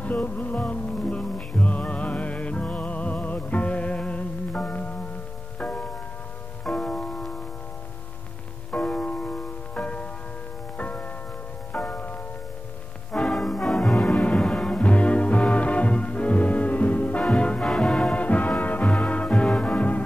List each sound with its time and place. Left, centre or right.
0.0 s music: left
6.6 s music: centre
8.7 s music: centre
13.1 s music: centre